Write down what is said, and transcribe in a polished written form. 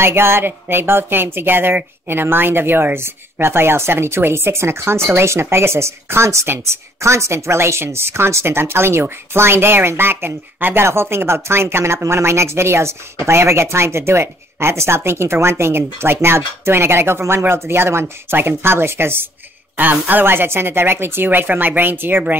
My God, they both came together in a mind of yours. Raphael 7286 in a constellation of Pegasus. Constant, constant relations, constant, I'm telling you, flying there and back, and I've got a whole thing about time coming up in one of my next videos, if I ever get time to do it. I have to stop thinking for one thing and like now doing, I gotta go from one world to the other one so I can publish, because otherwise I'd send it directly to you right from my brain to your brain.